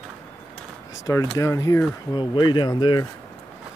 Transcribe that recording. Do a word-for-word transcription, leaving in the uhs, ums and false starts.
I started down here, well, way down there.